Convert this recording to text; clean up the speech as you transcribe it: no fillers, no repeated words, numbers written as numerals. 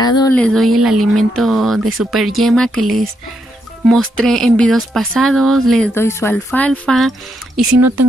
Les doy el alimento de super yema que les mostré en videos pasados, les doy su alfalfa, y si no tengo